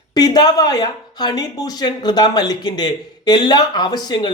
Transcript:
പിതാവായ ഹണിഭൂഷൺ കൃത മല്ലിക്കിന്റെ എല്ലാ ആവശ്യങ്ങളും.